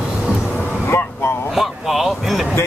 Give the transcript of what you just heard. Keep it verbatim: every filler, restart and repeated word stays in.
Mark Wall. Mark Wall. In the day.